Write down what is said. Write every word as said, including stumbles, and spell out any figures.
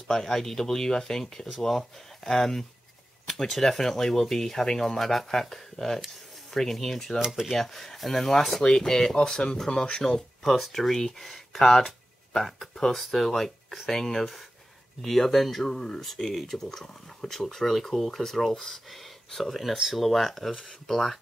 By I D W, I think, as well. Um, which I definitely will be having on my backpack. Uh, it's friggin' huge though, but yeah. And then lastly, a awesome promotional postery card back poster like thing of the Avengers Age of Ultron, which looks really cool because they're all sort of in a silhouette of black.